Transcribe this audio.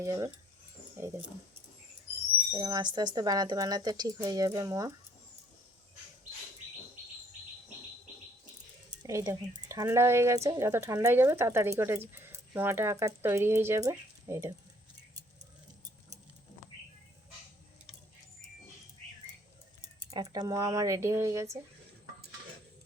যাবে। এই দেখুন, এরকম আস্তে আস্তে বানাতে বানাতে ঠিক হয়ে যাবে মোয়া। এই দেখুন ঠান্ডা হয়ে গেছে, যত ঠান্ডা হয়ে যাবে তাড়াতাড়ি করে মোয়াটা আকার তৈরি হয়ে যাবে। এই দেখুন একটা মোয়া আমার রেডি হয়ে গেছে।